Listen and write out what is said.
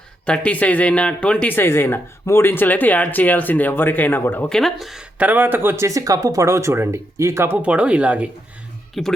30 size అయినా 20 size అయినా 3 ఇంచులు అయితే యాడ్ చేయాల్సిందే ఎవరికైనా కూడా. ఓకేనా? తర్వాతకు వచ్చేసి కప్పు పొడవు చూడండి. ఈ కప్పు పొడవు ఇలాగే ఇప్పుడు.